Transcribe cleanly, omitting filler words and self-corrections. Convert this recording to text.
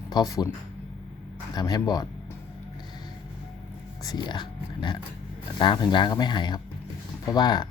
เพราะฝุ่น ทำให้บอร์ด เสียนะ ล้างถึงล้างก็ไม่หายครับ เพราะว่า